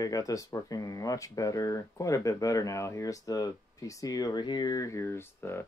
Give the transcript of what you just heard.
I got this working much better, quite a bit better now. Here's the PC over here. Here's the